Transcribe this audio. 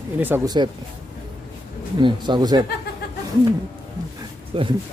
Ini sagu set. Ini sagu set.